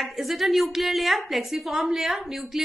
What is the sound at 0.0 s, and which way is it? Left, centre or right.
A woman's voice, centre.